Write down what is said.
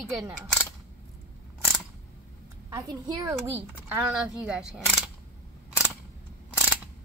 Good now. I can hear a leak. I don't know if you guys can.